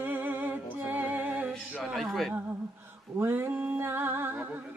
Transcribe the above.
Wena.